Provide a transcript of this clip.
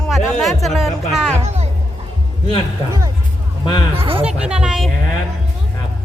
งหวัดอำนาจเจริญค่ะ เงื่อนกับ มา หนูจะกินอะไร แขนครับ